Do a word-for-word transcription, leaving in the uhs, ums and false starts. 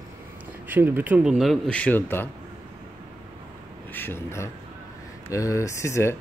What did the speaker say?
Şimdi bütün bunların ışığında, ışığında e, size.